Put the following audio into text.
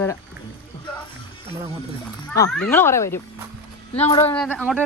ആ, നിങ്ങൾ കുറേ വരും. പിന്നെ അങ്ങോട്ട് അങ്ങോട്ട്.